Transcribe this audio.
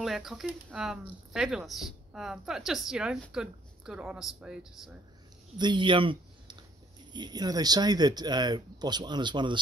All our cooking, fabulous. But just, you know, good honest food. So you know, they say that Botswana is one of the